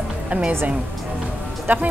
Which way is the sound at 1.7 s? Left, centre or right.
Right.